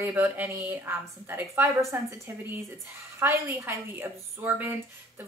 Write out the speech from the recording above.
About any synthetic fiber sensitivities. It's highly, highly absorbent. The